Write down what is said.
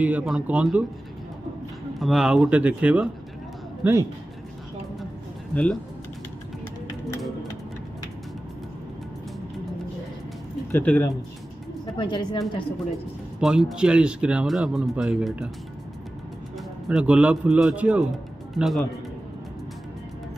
ଆପଣ କହନ୍ତୁ, ଆମେ ଆଉ ଗୋଟେ ଦେଖେଇବା। ନାଇଁ ହେଲା। କେତେ ଗ୍ରାମ ଅଛି? 45 ଗ୍ରାମ 420 ଅଛି। 45 ଗ୍ରାମରେ ଆପଣ ପାଇବେ। ଏଇଟା ଗୋଲାପ ଫୁଲ ଅଛି ଆଉ ନା କ'ଣ?